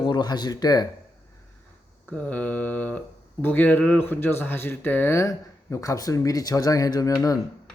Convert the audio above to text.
하실 때 그 무게를 혼자서 하실 때 요 값을 미리 저장해 두면은.